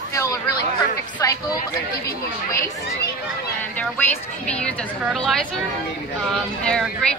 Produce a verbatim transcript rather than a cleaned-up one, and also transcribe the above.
Fill a really perfect cycle of giving you waste, and their waste can be used as fertilizer. Um, they're great.